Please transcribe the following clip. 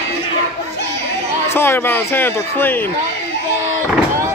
Talking about his hands are clean.